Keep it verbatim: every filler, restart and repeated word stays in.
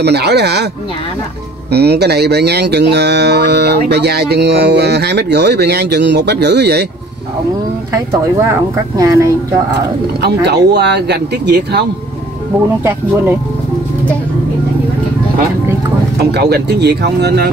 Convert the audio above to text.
Mình ở đó hả? Nhà đó. Ừ, cái này bề ngang chừng bề dài chừng hai mét rưỡi, bề ngang chừng một mét rưỡi vậy. Ông thấy tội quá, ông cất nhà này cho ở. Ông cậu gành tiếng Việt không? Bu nó chắc vô này. Hả? Ông cậu gành tiếng Việt không?